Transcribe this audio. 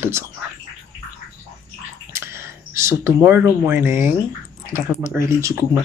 Sa So tomorrow morning, dapat mag-early jud kog.